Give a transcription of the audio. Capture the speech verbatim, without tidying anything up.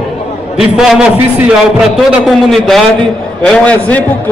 De forma oficial para toda a comunidade, é um exemplo.